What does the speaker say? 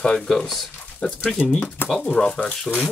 How it goes. That's pretty neat bubble wrap actually.